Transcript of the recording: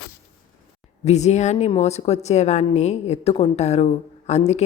విజయాన్ని మోసుకొచ్చేవాణ్ణి ఎత్తుకుంటారు. అందుకే.